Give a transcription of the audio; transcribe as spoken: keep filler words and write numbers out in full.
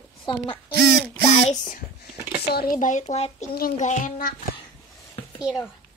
Sama ini, guys. Sorry, bad lightingnya nggak enak. Here.